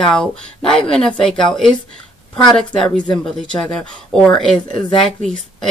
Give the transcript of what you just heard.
Out, not even a fake out, it's products that resemble each other or is exactly.